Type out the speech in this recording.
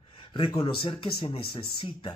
Reconocer que se necesita.